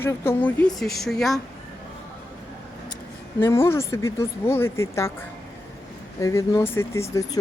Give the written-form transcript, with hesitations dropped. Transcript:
Вже в тому віці, що я не можу собі дозволити так відноситись до цього.